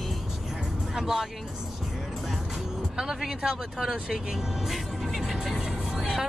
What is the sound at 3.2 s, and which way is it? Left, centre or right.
Speech, centre.